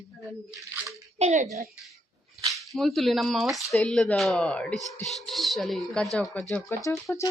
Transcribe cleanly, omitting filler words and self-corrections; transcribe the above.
ಮುಲ್ತುಲಿ ನಮ್ಮ ಅವಸ್ಥೆ ಇಲ್ಲದ dish dish dish ಅಲ್ಲಿ ಕಜಾವ್ ಕಜಾವ್ ಕಜಾವ್ ಕಜಾವ್.